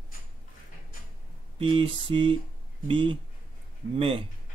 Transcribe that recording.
PCB में।